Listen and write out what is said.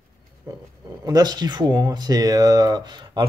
On a ce qu'il faut, hein. Alors